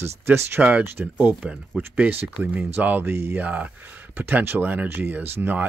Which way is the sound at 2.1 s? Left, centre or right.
Right.